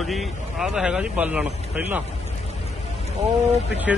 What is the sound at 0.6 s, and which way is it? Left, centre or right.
Speech, centre.